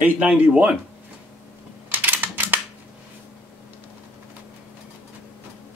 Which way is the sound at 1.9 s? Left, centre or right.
Right.